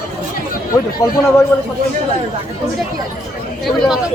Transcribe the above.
ওই তো কল্পনা রয় বলে।